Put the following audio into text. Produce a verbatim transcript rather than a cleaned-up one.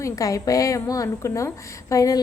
ఇంకా అయిపోయాయేమో అనుకున్నాం. ఫైనల్.